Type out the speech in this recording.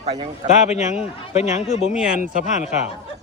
ไปยัง ตาเป็นหยังคือบ่มีอันสะพานข้าม?